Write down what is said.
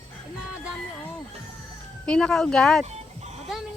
Eh, madami oh. May nakaugat. Madami.